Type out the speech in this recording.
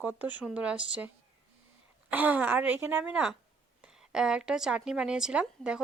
কত সুন্দর আসছে। আর এখানে আমি না একটা চাটনি বানিয়েছিলাম, দেখো।